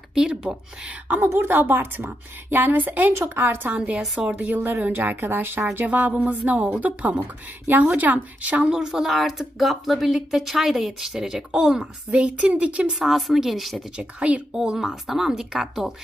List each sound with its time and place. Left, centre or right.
0.1 s speech: centre
1.0 s speech: right
3.7 s speech: right
4.0 s speech: centre
4.3 s speech: right
8.7 s speech: centre
12.1 s speech: right
12.9 s speech: centre
13.9 s speech: centre
14.6 s speech: centre